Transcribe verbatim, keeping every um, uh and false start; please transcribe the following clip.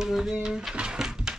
بریم.